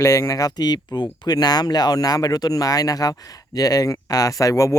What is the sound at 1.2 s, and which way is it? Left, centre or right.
Speech, left.